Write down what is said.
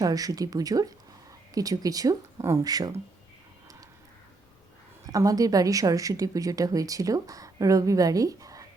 সরস্বতী পুজোর কিছু কিছু অংশ। আমাদের বাড়ির সরস্বতী পুজোটা হয়েছিল রবিবারে।